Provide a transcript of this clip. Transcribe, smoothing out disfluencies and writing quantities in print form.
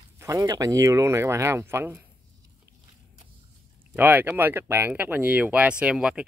Phấn rất là nhiều luôn này các bạn thấy không? Phấn. Rồi, cảm ơn các bạn rất là nhiều qua xem qua cái.